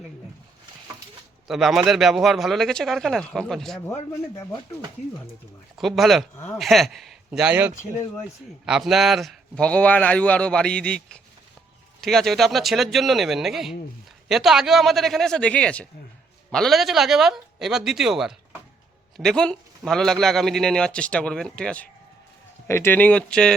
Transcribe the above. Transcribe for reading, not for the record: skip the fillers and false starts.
তবে আমাদের ব্যবহার ভালো লেগেছে কারখানার কোম্পানি? ব্যবহার মানে ব্যবহারটা অতি ভালো তোমার। খুব ভালো। হ্যাঁ, যাই হোক, ছেলের বয়সী। আপনার ভগবান আয়ু আরও বাড়িয়ে দিক। ঠিক আছে, ওটা আপনার ছেলের জন্য নেবেন নাকি? এ তো আগেও আমাদের এখানে এসে দেখে গেছে, ভালো লেগেছিল আগেবার, এবার দ্বিতীয়বার দেখুন, ভালো লাগলে আগামী দিনে নেওয়ার চেষ্টা করবেন। ঠিক আছে, এই ট্রেনিং হচ্ছে।